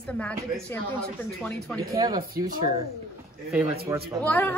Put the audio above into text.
The Magic championship in 2020. You can't have a future favorite sports Well, I don't.